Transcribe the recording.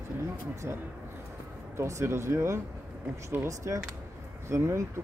Отзад. То се развива, общува с тях. За мен тук.